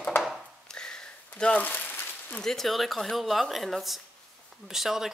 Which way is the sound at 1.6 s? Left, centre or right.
Left.